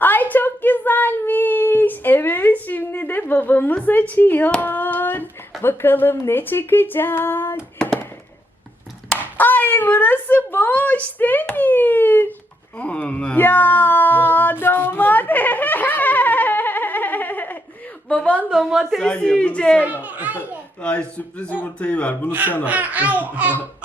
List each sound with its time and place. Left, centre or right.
0.0 s a sound: left
3.8 s a man's voice: left
4.6 s hands: left
5.6 s a man's voice: left
9.4 s a sound: left
18.1 s speech: centre
18.5 s a woman's voice: centre
19.0 s speech: centre
19.8 s a child's voice: right
20.8 s a man's voice: centre
22.3 s a child's voice: right